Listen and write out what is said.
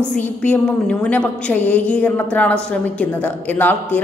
CPM ന്യൂനപക്ഷ ഏകീകരണത്തിനാണ് ശ്രമിക്കുന്നത്. എന്നാൽ